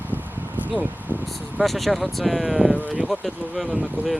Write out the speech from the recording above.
Ну, в першу чергу це його підловили, на коли.